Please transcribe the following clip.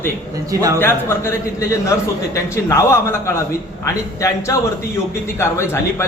व त्यांची नावं त्याच प्रकारे तिथले जे नर्स होते त्यांची नावं आम्हाला कळावीत आणि त्यांच्यावरती योग्य ती कारवाई झाली पाहिजे.